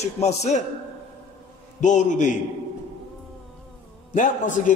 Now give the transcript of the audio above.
Çıkması doğru değil. Ne yapması gerekiyor?